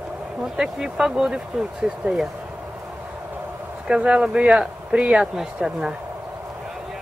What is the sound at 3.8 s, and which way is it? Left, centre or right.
Speech, right.